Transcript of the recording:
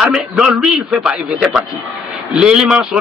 Armée dont lui il faisait partie. L'élément son.